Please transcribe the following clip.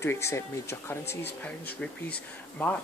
Do accept major currencies, pounds, rupees, mark.